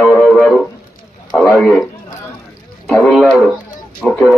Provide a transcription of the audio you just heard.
రామారావు గారు, అలాగే తమిళనాడు ముఖ్యమంత్రి.